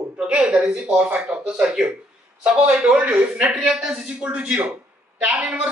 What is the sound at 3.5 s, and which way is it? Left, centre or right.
A man's voice, centre.